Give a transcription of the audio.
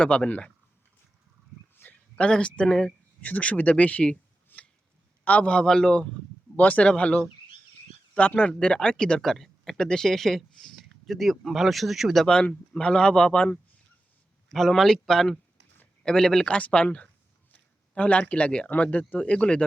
পাবেন না। কাজাখস্তানের সুযোগ সুবিধা বেশি, আবহাওয়া ভালো, বসেরা ভালো। তো আপনাদের আর কি দরকার? একটা দেশে এসে যদি ভালো সুযোগ সুবিধা পান, ভালো আবহাওয়া পান, ভালো মালিক পান, অ্যাভেলেবেল কাজ পান, তাহলে আর কি লাগে? আমাদের তো এগুলোই দরকার।